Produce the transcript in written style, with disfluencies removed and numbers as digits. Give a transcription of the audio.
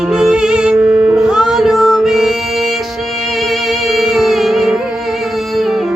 ভালোবেসে।